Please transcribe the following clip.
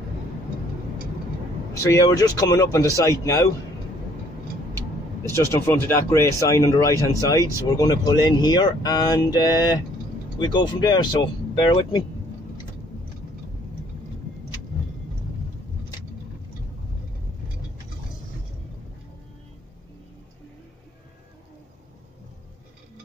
So yeah, we're just coming up on the site now. It's just in front of that grey sign on the right hand side. So we're going to pull in here and we go from there. So bear with me.